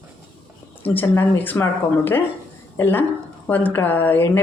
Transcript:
ಚೆನ್ನಾಗಿ ಮಿಕ್ಸ್ ಮಾಡ್ಕೊಂಬಿಟ್ರೆ ಎಲ್ಲ ಒಂದು ಎಣ್ಣೆ.